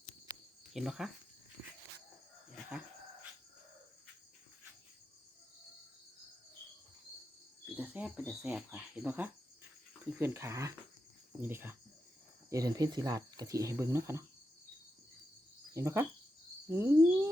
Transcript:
เห็นไหมคะ เห็นไหมคะ เป็นแต่แซ่บเป็นแต่แซ่บค่ะ เห็นไหมคะ เพื่อนๆขา นี่เลยค่ะ เดี๋ยวเดินเพชรศิลาดกะทิให้เบิ่งเนาะค่ะเนาะ เห็นไหมคะ นี่